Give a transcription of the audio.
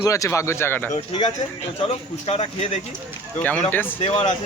ঘোরাচ্ছে ভাগ্যের চাকাটা। তো ঠিক আছে, তো চলো ফুচকাটা খেয়ে দেখি তো কেমন taste? Flavour আছে।